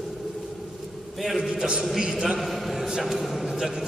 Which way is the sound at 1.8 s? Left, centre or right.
Centre.